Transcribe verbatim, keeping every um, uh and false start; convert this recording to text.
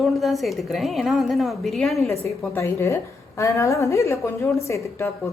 கொஞ்சோண்டு தான் சேர்த்துக்கிறேன். ஏன்னா வந்து நம்ம பிரியாணியில் சேர்ப்போம் தயிர், அதனால் வந்து இதில் கொஞ்சோண்டு சேர்த்துக்கிட்டா போதும்.